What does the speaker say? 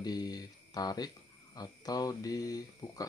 Ditarik atau dibuka.